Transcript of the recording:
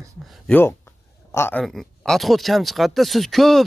Yo'q. Отход kam chiqadi-da, siz ko'p.